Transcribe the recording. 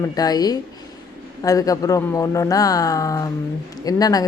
மிட்டாய், அதுக்கப்புறம் ஒன்று ஒன்றா என்ன நாங்கள்.